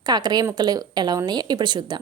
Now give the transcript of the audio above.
కాకరకాయ ముక్కలు ఎలా ఉన్నాయో ఇప్పుడు చూద్దాం.